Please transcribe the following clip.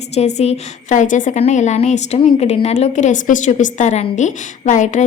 చేసి ఫ్రై చేసే కన్నా ఇలానే ఇష్టం. ఇంకా డిన్నర్లోకి రెసిపీస్ చూపిస్తారండి. White rice.